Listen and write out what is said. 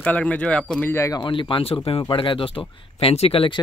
Colour में जो है आपको मिल जाएगा, ओनली 500 रुपये में पड़ रहा है दोस्तों। Fancy collection.